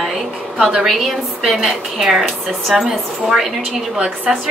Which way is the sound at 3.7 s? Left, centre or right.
Right.